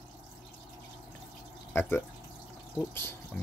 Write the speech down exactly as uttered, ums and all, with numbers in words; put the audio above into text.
At the, whoops, let me